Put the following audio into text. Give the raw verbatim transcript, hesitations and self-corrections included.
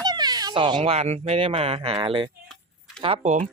สองวันไม่ได้มาหาเลย ครับผม